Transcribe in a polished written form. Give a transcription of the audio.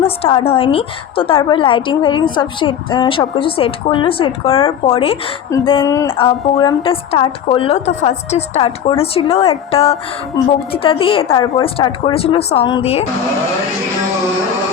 Start হয়নি। তো তারপর লাইটিং ফাইটিং সব সেট, সব কিছু সেট করলো। সেট করার পরে দেন প্রোগ্রামটা স্টার্ট করলো। তো ফার্স্টে স্টার্ট করেছিল একটা বক্তৃতা দিয়ে, তারপরে স্টার্ট করেছিল সং দিয়ে।